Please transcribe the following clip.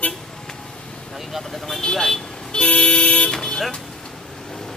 Lagi nggak kedatangan bulan.